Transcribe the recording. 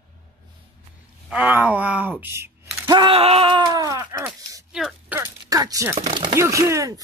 Oh, ouch. Ah! Gotcha. You can't.